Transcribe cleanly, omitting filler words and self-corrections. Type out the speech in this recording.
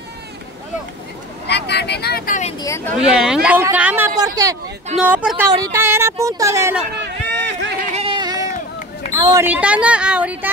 La Carmen no está vendiendo. Bien, con calma porque... No, porque ahorita era punto de lo... Ahorita no, ahorita.